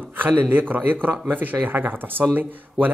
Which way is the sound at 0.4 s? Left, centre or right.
Right.